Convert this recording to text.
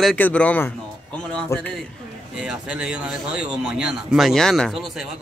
Creer que es broma. No, ¿cómo le van a hacer, Eddie? Hacerle de una vez hoy o mañana. Mañana. Solo se va.